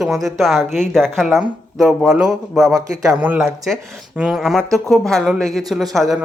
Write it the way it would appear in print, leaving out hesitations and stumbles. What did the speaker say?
তোমাদের তো আগেই দেখালাম। তো বলো বাবাকে কেমন লাগছে? আমার তো খুব ভালো লেগেছিলো সাজানো।